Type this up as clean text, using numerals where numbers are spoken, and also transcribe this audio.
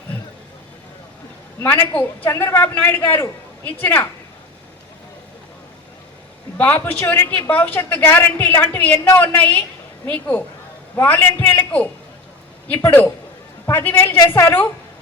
మనకు చంద్రబాబు నాయుడు గారు ఇచ్చిన బాబు ష్యూరిటీ, భవిష్యత్తు గ్యారంటీ లాంటివి ఎన్నో ఉన్నాయి. మీకు వాలంటీర్లకు ఇప్పుడు 10,000 చేశారు.